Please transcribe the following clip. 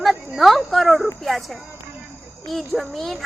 9 કરોડ રૂપિયા છે. એ જમીન.